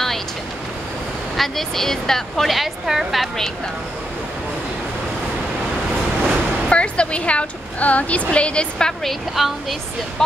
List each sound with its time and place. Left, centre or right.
1.3 s speech: centre
6.7 s a woman's voice: left
9.0 s speech: centre